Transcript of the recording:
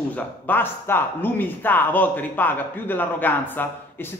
Basta, l'umiltà a volte ripaga più dell'arroganza e se